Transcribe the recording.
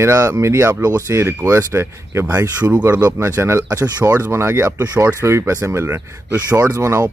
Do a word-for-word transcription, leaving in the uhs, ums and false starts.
मेरा मेरी आप लोगों से ये रिक्वेस्ट है कि भाई शुरू कर दो अपना चैनल। अच्छा शॉर्ट्स बना के, अब तो शॉर्ट्स पे भी पैसे मिल रहे हैं, तो शॉर्ट्स बनाओ।